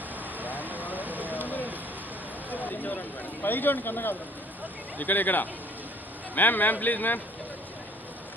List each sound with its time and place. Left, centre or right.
0.4 s vehicle: right
0.9 s rain on surface: right
2.5 s a sound: left
3.4 s speech: left
4.9 s a man's voice: left